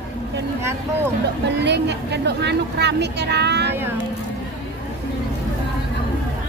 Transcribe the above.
Cenduk beling, cenduk nganu keramik kira. Ayo.